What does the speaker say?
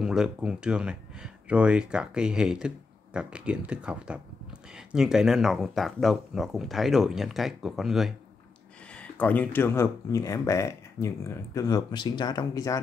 Lớp cùng trường này, rồi các cái hệ thức, các cái kiến thức học tập. Nhưng cái này nó cũng tác động, nó cũng thay đổi nhân cách của con người. Có những trường hợp những em bé, những trường hợp mà sinh ra trong cái gia